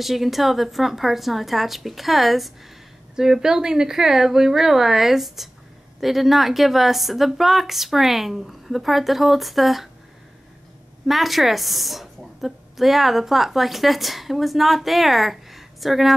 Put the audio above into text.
As you can tell, the front part's not attached because as we were building the crib, we realized they did not give us the box spring, the part that holds the mattress. The platform. The platform, like that, it was not there. So we're going to